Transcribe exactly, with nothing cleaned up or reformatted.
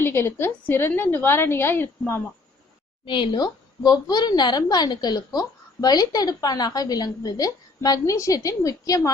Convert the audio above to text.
வலிகளுக்கு சிறந்த நிவாரணியா இருக்குமாமா. மேலும் ஒவ்வொரு நரம்பு அணுக்களுக்கும் வலி தடுப்பானாக விளங்குவது மக்னீசியத்தின் முக்கியமான.